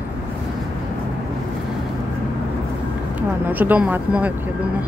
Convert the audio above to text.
Ладно, уже дома отмоют, я думаю.